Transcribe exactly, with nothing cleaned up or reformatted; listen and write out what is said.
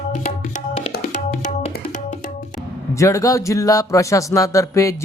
जळगाव जिल्हा प्रशासनातर्फे.